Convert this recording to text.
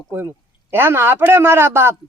કોઈ એમ આપણે મારા બાપ.